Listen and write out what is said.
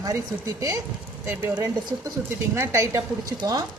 மாதிரி சுற்றிட்டு இப்படி ஒரு 2 சுற்று சுற்றிட்டிங்கன்னா டைட்டாக பிடிச்சிக்கும்.